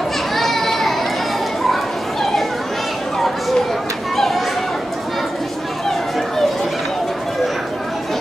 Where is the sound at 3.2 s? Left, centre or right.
Centre.